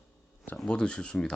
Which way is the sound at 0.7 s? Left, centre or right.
Centre.